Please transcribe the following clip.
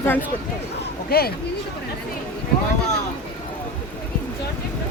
Advance করতে হবে। ওকে।